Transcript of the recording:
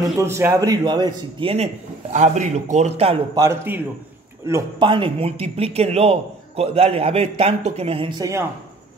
Entonces abrilo, a ver si tiene, abrilo, cortalo, partilo. Los panes, multiplíquenlo. Dale, a ver, tanto que me has enseñado.